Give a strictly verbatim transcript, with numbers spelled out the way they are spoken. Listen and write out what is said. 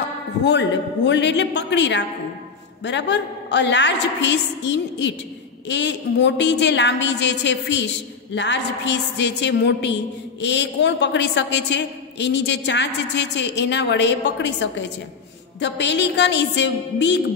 Hold, hold એટલે પકડી રાખવું, બરાબર? A large fish in it. એ મોટી જે લાંબી જે છે fish, large fish જે છે મોટી, એ કોણ પકડી શકે છે? એની જે ચાંચ જે છે એના વડે એ પકડી શકે છે. The pelican is a big.